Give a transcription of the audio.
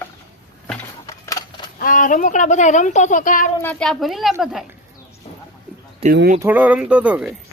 આ રમકડા બધા રમતો છો કારું ના ત્યાં ભરી લે બધા. તે હું થોડો રમતો હતો કે.